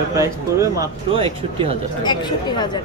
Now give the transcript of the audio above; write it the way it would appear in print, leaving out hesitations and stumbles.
Price পড়বে মাত্র 61,000 টাকা। 61,000।